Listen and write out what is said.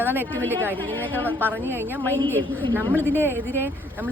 അതാണ് ഏറ്റവും വലിയ കാര്യം. ഇങ്ങനെയൊക്കെ പറഞ്ഞു കഴിഞ്ഞാൽ മൈൻഡ് ചെയ്യും. നമ്മളിതിനെതിരെ നമ്മൾ.